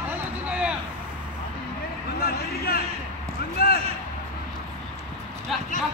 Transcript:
Önder geri gel. Önder.